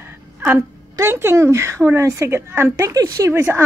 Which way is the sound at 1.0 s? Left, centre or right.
Right.